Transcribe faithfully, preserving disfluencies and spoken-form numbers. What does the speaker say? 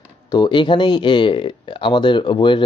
তো এইখানেই আমাদের বইয়ের।